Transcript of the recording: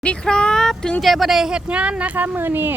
ดีครับ ถึงเจบ่ได้เฮ็ดงานนะคะ มื้อนี้